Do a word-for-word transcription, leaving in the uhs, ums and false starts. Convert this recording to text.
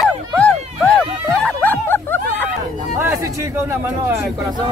Ahora sí, chicos, una mano al corazón.